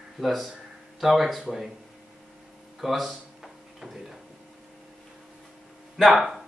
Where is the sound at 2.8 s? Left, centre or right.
Centre.